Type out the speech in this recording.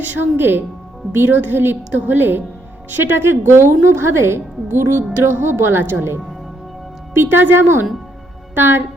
সঙ্গে বিরোধে লিপ্ত হলে সেটাকে গৌণভাবে গুরুদ্রোহ বলা চলে। পিতা যেমন তার